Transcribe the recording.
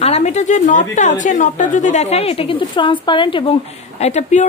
আর আমি এটা যে নবটা আছে, নবটা যদি দেখাই, এটা কিন্তু ট্রান্সপারেন্ট এবং এটা পিওর।